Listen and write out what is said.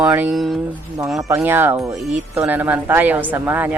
Morning mga pangyaw, ito na naman tayo. Samahan niyo.